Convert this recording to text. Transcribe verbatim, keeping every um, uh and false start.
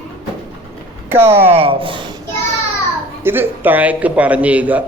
Calf. ഇത് താഴേക്ക് പറഞ്ഞു എഴുതുക.